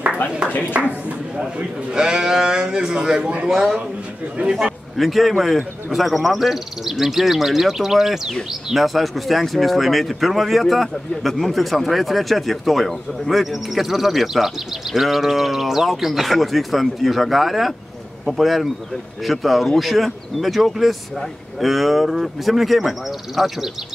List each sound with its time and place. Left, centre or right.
0.5 s speech: left
1.4 s speech: centre
3.2 s a man's voice: right
3.4 s speech: centre
4.9 s speech: centre